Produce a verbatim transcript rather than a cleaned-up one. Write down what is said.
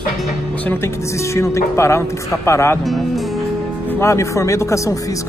Você não tem que desistir, não tem que parar, não tem que ficar parado, né? Ah, me formei em educação física.